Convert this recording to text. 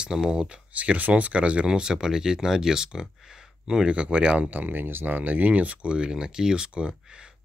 Могут с Херсонской развернуться и полететь на Одесскую. Ну или как вариант, там, я не знаю, на Винницкую или на Киевскую.